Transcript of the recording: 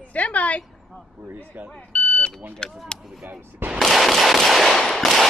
Stand by. Where he's got the one guy's looking for the guy with 6.